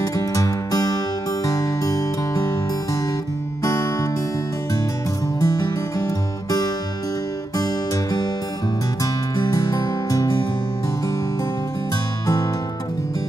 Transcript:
(no speech)